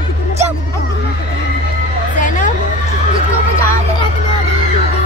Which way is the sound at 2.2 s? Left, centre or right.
Left.